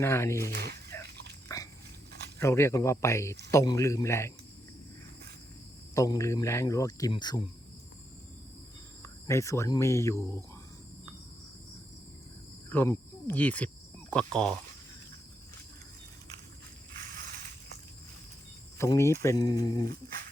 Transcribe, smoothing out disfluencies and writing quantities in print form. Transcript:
หน้านี่ เราเรียกกันว่าไปตรงลืมแรง ตรงลืมแรงหรือว่ากิมซุง ในสวนมีอยู่ รวม20กว่ากอ ตรงนี้เป็น